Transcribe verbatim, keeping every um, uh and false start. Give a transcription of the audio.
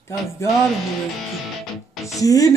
Tá ligado, moleque? Se